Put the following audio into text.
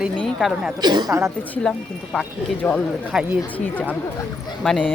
কারণ এতটাই তাড়াতে ছিলাম, কিন্তু পাখিকে জল খাইয়েছি, মানে।